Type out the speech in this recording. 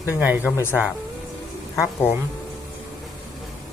หรือไงก็ไม่ทราบ ครับผม